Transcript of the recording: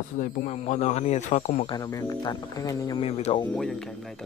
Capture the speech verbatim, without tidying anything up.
សួស្តីពុកម៉ែបងប្អូនទាំងអស់គ្នាស្វាគមន៍មកកាន់របៀបកតាន។ OK ថ្ងៃនេះខ្ញុំមានវីដេអូមួយយើងចែករំលែក។